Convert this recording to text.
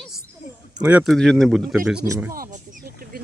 Ну я тоді не буду тебе Ти ж будеш знімати. плавати, що тобі.